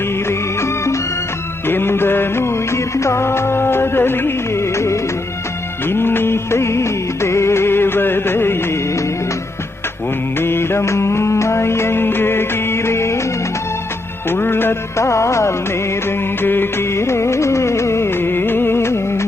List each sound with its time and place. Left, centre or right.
0.3 s music: left
5.9 s music of bollywood: left
10.3 s music: left
14.3 s music: left
16.0 s music: left